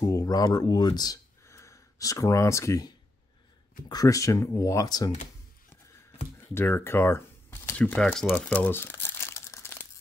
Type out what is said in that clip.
Cool. Robert Woods, Skoronski, Christian Watson, Derek Carr. 2 packs left, fellas.